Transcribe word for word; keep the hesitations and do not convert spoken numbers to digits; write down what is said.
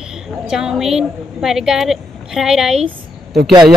Chowmein, burger, fry rice. तो क्या?